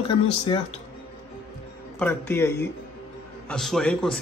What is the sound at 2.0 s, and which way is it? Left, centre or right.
A man's voice, centre.